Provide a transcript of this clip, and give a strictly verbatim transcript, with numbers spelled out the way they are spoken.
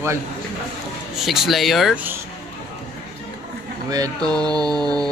Six layers with two.